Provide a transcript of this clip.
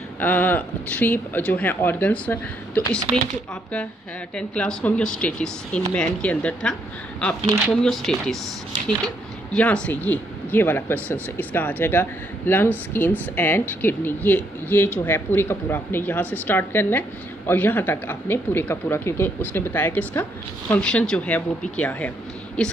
Three जो है organs. तो इसमें जो आपका 10th class homeostasis in man के अंदर था, आपने होम्योस्टेसिस, ठीक है, यहाँ से ये वाला क्वेश्चन इसका आ जाएगा, lungs, skins and kidney. ये जो है पूरे का पूरा आपने यहाँ से स्टार्ट करना है और यहाँ तक आपने पूरे का पूरा, क्योंकि उसने बताया कि इसका फंक्शन जो है वो भी क्या है। इस।